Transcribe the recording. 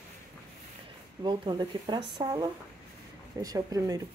Voltando aqui pra sala, este é o primeiro.